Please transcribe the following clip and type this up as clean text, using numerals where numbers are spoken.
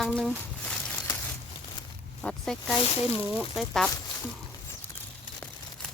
างหนึ่ง ผัดใส่ไก่ใส่หมูใส่ตับ